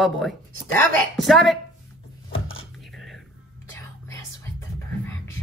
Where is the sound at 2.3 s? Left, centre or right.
Left.